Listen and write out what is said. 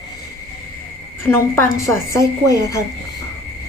ขนมปังสอดไส้กล้วยอะท่าน